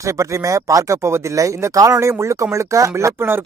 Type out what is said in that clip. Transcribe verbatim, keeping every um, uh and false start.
பற்றியுமே பார்க்க போவதில்லை. இந்த காணொலி முழுக்க முழுக்க விழிப்புணர்வு.